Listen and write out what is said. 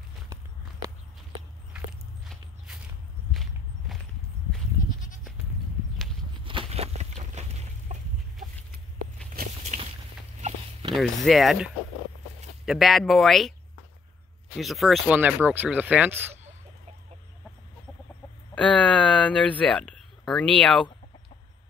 There's Zed, the bad boy. He's the first one that broke through the fence. And there's Zed, or Neo.